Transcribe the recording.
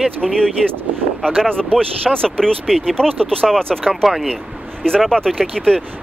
У нее есть гораздо больше шансов преуспеть, не просто тусоваться в компании и зарабатывать какие-то